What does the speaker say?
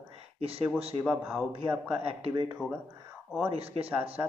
इससे वो सेवा भाव भी आपका एक्टिवेट होगा और इसके साथ साथ।